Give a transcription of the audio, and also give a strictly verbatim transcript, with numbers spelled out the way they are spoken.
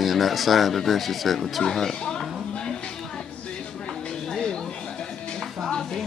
And that side of this, she said it was too hot.